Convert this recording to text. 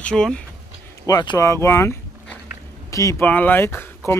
Tune. Watch what I go on. Keep on like, comment.